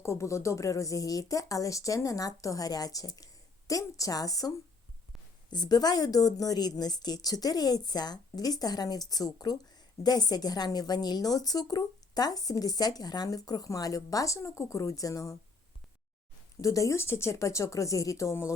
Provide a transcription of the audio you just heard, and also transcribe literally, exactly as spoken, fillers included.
Було добре розігріте, але ще не надто гаряче. Тим часом збиваю до однорідності чотири яйця, двісті грамів цукру, десять грамів ванільного цукру та сімдесят грамів крохмалю, бажано кукурудзяного. Додаю ще черпачок розігрітого молока.